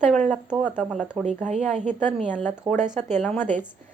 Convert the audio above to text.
वेळ लागतो. आता मला थोडी घाई आहे, तर मी यांना थोड्याशा तेलामध्येच.